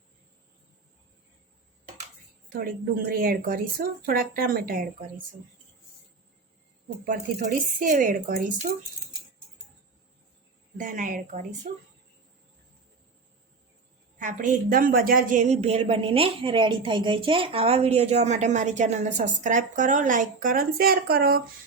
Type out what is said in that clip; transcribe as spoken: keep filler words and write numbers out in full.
થોડીક ડુંગળી એડ કરીશું, થોડાક ટામેટાં એડ કરીશું, ઉપરથી થોડી સેવ એડ કરીશું, ધાણા એડ કરીશું. આપણી એકદમ બજાર જેવી ભેલ બનીને રેડી થઈ ગઈ છે. આવા વિડીયો જોવા માટે મારી ચેનલને સબસ્ક્રાઈબ કરો, લાઇક કરો અને શેર કરો.